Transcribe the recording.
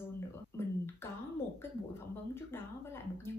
nữa. Mình có một cái buổi phỏng vấn trước đó với lại một nhân.